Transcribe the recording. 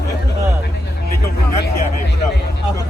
เออ ในยกงานเสียให้พวกเรา